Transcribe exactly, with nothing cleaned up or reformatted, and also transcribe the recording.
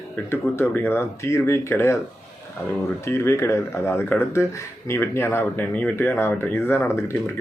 வெட்டுக்குத்து அப்படிங்கிறதான் தீர்வே கிடையாது. அது ஒரு தீர்வே கிடையாது. அது அதுக்கடுத்து நீ வெட்டினியா நான் வெட்டினேன், நீ வெட்டியா நான் வெட்டுறேன், இதுதான் நடந்துக்கிட்டே இருக்கு.